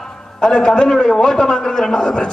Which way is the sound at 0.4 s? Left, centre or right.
Left.